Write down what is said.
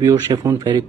Pure chiffon fabric.